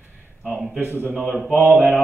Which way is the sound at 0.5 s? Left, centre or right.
Centre.